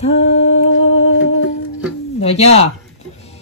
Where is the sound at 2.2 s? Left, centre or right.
Left.